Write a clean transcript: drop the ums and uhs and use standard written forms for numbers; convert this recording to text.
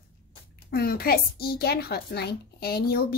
Press eGAN hotline and you'll be